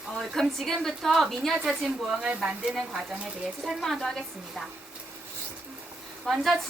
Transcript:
그럼 지금부터 미니어처 진 모형을 만드는 과정에 대해서 설명하도록 하겠습니다. 먼저